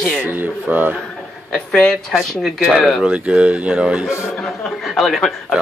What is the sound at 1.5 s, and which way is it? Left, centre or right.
Speech, centre.